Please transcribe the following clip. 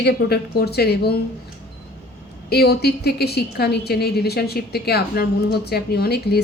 Protect করছেন এবং এই অতীত থেকে শিক্ষা নিচ্ছেন। এই রিলেশনশিপ থেকে আপনার মনে হচ্ছে আপনি অনেক।